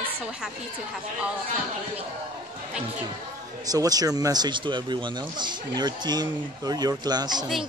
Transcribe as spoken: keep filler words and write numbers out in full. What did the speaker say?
So happy to have all of them with me. Thank you. So what's your message to everyone else in your team or your class? I think.